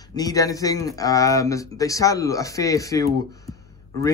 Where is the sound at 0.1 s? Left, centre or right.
Centre.